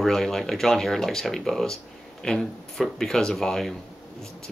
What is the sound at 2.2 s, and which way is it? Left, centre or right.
Speech, centre.